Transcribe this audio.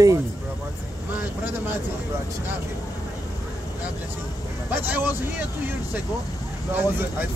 My brother Martin. God bless you. But I was here 2 years ago. No, I wasn't. I